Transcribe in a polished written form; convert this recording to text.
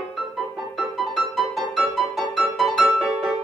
(no speech)